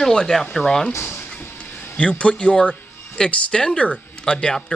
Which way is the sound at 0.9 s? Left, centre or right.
Left.